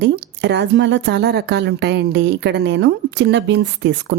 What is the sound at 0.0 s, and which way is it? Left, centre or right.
A woman's voice, right.